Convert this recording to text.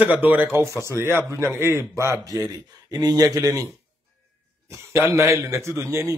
Se ka dɔ wɛrɛ k'aw faso ye. E Abdou Niang, e ye ba biɲɛ de, i ni ɲɛ kelen ni, hali n'a ye lunette don ɲɛni.